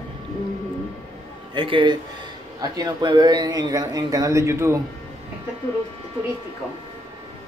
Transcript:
Es que aquí nos pueden ver en el canal de YouTube. Esto es turístico.